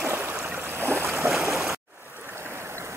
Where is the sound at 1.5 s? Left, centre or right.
Centre.